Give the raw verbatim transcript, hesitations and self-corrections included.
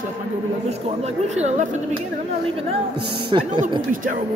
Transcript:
Left, my girl be like, let's go. I'm like, we should have left at the beginning. I'm not leaving now. I know the movie's terrible.